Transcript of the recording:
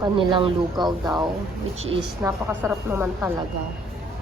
Kanilang lugaw daw, which is napakasarap naman talaga.